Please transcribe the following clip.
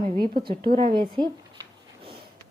వీపు చుట్టూరా వేసి.